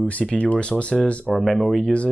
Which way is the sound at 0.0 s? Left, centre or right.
Left.